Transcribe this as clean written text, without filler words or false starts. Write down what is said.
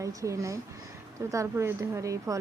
খেয়ে নেয়। তো তারপরে ধর এই ফল।